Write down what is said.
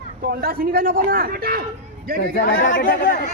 तोंडा सिनी काय नको ना. चल, चल, चल, चल.